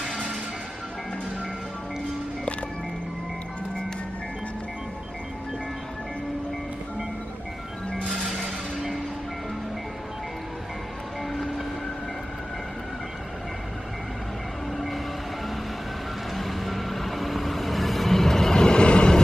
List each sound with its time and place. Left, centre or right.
8.3 s music: centre
11.3 s train: centre
16.3 s vehicle: centre; by 19.2 s left